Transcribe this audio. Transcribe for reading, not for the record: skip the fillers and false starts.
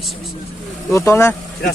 O'rtoqlar.